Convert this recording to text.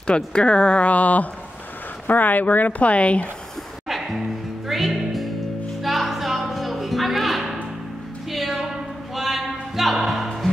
Good girl. All right, we're gonna play. Okay, 3, stop, stop, Sophie. I'm not. 2, 1, go.